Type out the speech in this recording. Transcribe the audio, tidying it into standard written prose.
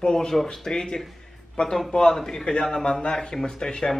Пол Жорж III. Потом, плавно переходя на монархии, мы встречаем